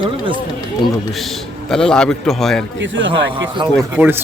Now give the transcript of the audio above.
15-20, তাহলে লাভ একটু হয় আর কি। কিছু হয়, কিছু। পরিশ্রম।